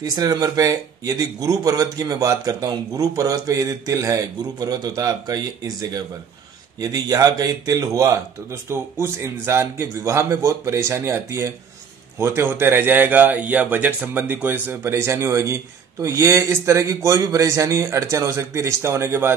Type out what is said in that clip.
तीसरे नंबर पे यदि गुरु पर्वत की मैं बात करता हूँ, गुरु पर्वत पे यदि तिल है, गुरु पर्वत होता है आपका ये इस जगह पर, यदि यहाँ कहीं तिल हुआ तो दोस्तों उस इंसान के विवाह में बहुत परेशानी आती है, होते होते रह जाएगा या बजट संबंधी कोई परेशानी होगी। तो ये इस तरह की कोई भी परेशानी अड़चन हो सकती है रिश्ता होने के बाद।